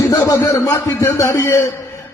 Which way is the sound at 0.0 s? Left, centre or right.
Left.